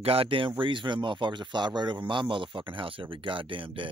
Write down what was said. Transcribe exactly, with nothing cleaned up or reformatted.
Goddamn reason for them motherfuckers to fly right over my motherfucking house every goddamn day.